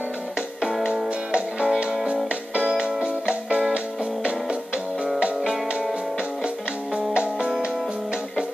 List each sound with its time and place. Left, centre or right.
0.6 s music: centre
2.8 s music: right
7.2 s music: right